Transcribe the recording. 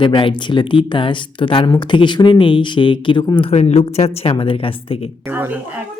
Bride ছিল তিতাস, তো তার মুখ থেকে শুনে নেই সে কীরকম ধরনের লুক চাচ্ছে আমাদের কাছ থেকে। আমি।